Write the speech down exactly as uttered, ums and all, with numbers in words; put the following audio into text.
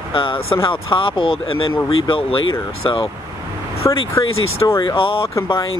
uh, somehow toppled and then were rebuilt later. So pretty crazy story, all combined.